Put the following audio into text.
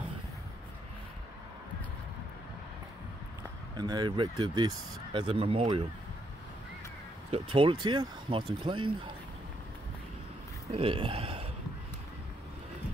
And they erected this as a memorial. It's got toilets here, nice and clean. Yeah.